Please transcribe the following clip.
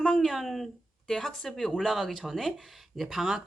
3학년 때 학습이 올라가기 전에 이제 방학.